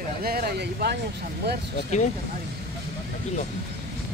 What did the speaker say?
Regadera y hay baños, almuerzos. Aquí ve. Aquí no.